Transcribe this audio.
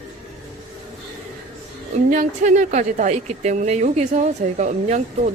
음량 채널까지 다 있기 때문에 여기서 저희가 음량 또.